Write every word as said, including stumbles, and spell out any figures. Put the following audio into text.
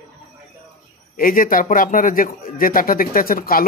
এই যে তারপরে আপনারা যে যে তারটা দেখতে পাচ্ছেন কালো।